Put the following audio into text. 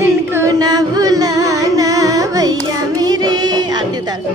को ना भुलाना भैया मेरे। आरती उतारो।